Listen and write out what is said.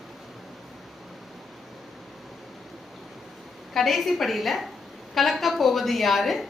கடைசி படியில் கலக்க போவது யாரு?